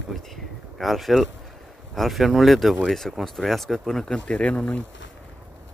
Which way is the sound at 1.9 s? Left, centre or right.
Centre.